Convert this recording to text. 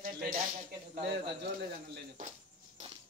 टेढ़ा करके ढुकाओ। ले तो जो ले जाना ले जाओ।